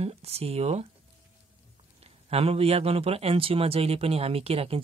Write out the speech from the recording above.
हाम्रो याद गर्नु पर्यो, एनसिओमा जहिले पनि हामी के राखिन्छ?